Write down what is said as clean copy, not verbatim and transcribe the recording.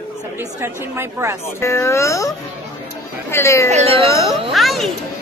Somebody's touching my breast. Hello. Hello. Hello. Hi.